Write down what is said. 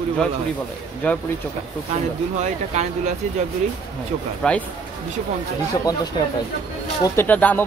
জয়পুরি বলে, জয়পুরি চোকার। খুব কানের দুল হয়, এটা কানের দুল আছে, জয়পুরি চোকার। প্রাইস 250। 250 টাকা প্রাইস। প্রত্যেকটা দামও।